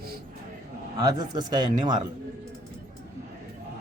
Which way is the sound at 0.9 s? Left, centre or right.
Centre.